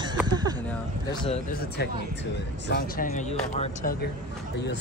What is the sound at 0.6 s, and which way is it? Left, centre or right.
Speech, centre.